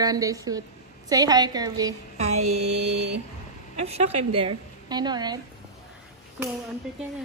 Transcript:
Grande shoot. Say hi, Kirby. Hi. I'm shocked I'm there. I know, right? Go, I'm pretending.